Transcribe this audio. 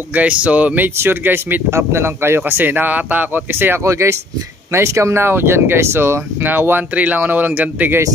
Guys, so make sure guys, meet up na lang kayo kasi nakakatakot. Kasi ako guys, na-scam na ako dyan guys. So na 1-3 lang ako na walang ganti guys.